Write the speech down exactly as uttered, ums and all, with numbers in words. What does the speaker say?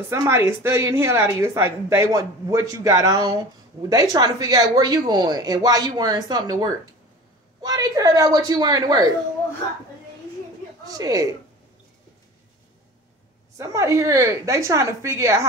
Somebody is studying hell out of you. It's like they want what you got on. They trying to figure out where you going and why you wearing something to work. Why they care about what you wearing to work? Shit. Somebody here, they trying to figure out how.